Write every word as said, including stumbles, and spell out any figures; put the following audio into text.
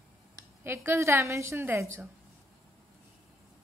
एकच डायमेन्शन द्यायचं.